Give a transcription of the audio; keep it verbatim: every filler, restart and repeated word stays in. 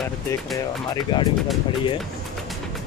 यार देख रहे हो हमारी गाड़ी उधर खड़ी है।